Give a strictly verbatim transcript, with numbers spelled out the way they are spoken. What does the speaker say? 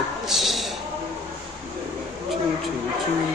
Two, two, two.